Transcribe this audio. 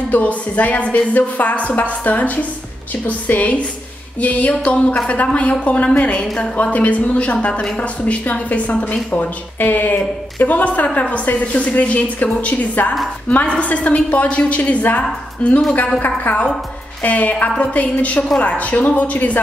Doces, aí às vezes eu faço bastantes, tipo 6, e aí eu tomo no café da manhã, eu como na merenda, ou até mesmo no jantar também, para substituir uma refeição também pode. Eu vou mostrar pra vocês aqui os ingredientes que eu vou utilizar, mas vocês também podem utilizar no lugar do cacau a proteína de chocolate. Eu não vou utilizar.